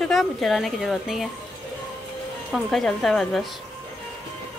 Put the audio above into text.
चुका, अब जलाने की ज़रूरत नहीं है, पंखा चलता है बस बस।